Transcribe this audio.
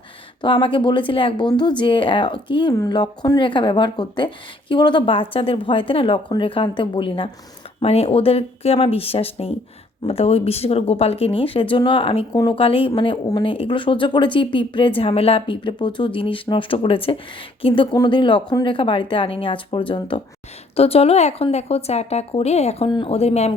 তো আমাকে বলেছিল এক বন্ধু যে কি লক্ষণ রেখা ব্যবহার করতে। কি বলতো, বাচ্চাদের ভয়তে না লক্ষণ রেখা আনতে বলি না, মানে ওদেরকে আমার বিশ্বাস নেই, তো ওই বিশেষ করে গোপালকে নিয়ে, সেজন্য আমি কোনো কালেই মানে মানে এগুলো সহ্য করেছি। পিঁপড়ে ঝামেলা, পিঁপড়ে প্রচুর জিনিস নষ্ট করেছে, কিন্তু কোনো দিন লক্ষণ রেখা বাড়িতে আনিনি আজ পর্যন্ত। তো চলো এখন দেখো চাটা করে এখন ওদের ম্যাম।